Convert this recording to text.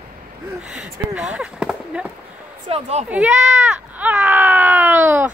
Tear it off? No. Sounds awful. Yeah. Oh.